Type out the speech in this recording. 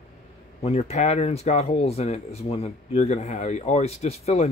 When your pattern's got holes in it is when you're going to have, you always just fill in